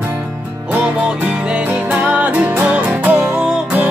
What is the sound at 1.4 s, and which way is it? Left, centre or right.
Music, centre.